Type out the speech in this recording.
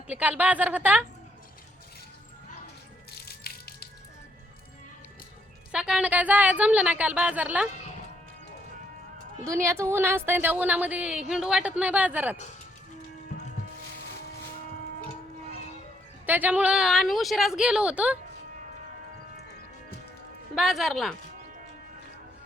काल बाजार होता. सकाळनं काय जाया जमलं ना काल बाजारला. दुनियाचं ऊन असतंय, त्या उन्हामध्ये हिंडू वाटत नाही बाजारात. त्याच्यामुळं आम्ही उशिराच गेलो होतो बाजारला.